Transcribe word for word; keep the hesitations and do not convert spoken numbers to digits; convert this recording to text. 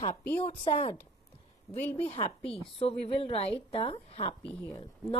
Happy or sad? We'll be happy, so we will write the happy here. Now.